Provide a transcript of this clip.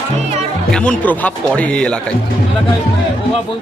কেমন প্রভাব পড়ে এই এলাকায়? এলাকায় প্রভাব।